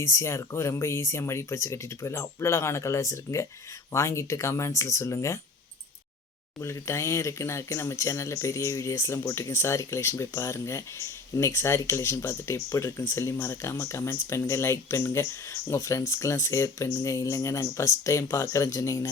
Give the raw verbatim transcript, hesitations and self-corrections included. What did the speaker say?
ஈஸியாக இருக்கும். ரொம்ப ஈஸியாக மடிப்பு வச்சு கட்டிட்டு போயிடலாம். அவ்வளோ அழகான கலர்ஸ் இருக்குங்க. வாங்கிட்டு கமெண்ட்ஸில் சொல்லுங்கள். உங்களுக்கு டைம் இருக்குனாக்கு நம்ம சேனலில் பெரிய வீடியோஸ்லாம் போட்டிருக்கேன். சாரி கலெக்ஷன் போய் பாருங்கள். இன்றைக்கி சாரி கலெக்ஷன் பார்த்துட்டு எப்படி இருக்குன்னு சொல்லி மறக்காமல் கமெண்ட்ஸ் பண்ணுங்கள், லைக் பண்ணுங்கள், உங்கள் ஃப்ரெண்ட்ஸ்க்கெலாம் ஷேர் பண்ணுங்கள். இல்லைங்க, நாங்கள் ஃபஸ்ட் டைம் பார்க்குறேன்னு சொன்னீங்கன்னா.